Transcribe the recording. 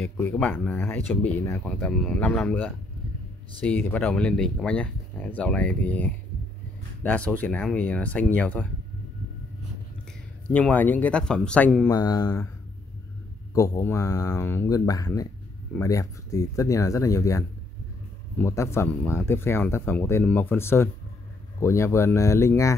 Quý các bạn hãy chuẩn bị là khoảng tầm 5 năm nữa si thì bắt đầu mới lên đỉnh các bác nhé. Dạo này thì đa số triển lãm thì nó xanh nhiều thôi, nhưng mà những cái tác phẩm xanh mà cổ mà nguyên bản ấy mà đẹp thì tất nhiên là rất là nhiều tiền. Một tác phẩm tiếp theo là tác phẩm có tên là Mộc Vân Sơn của nhà vườn Linh Nga.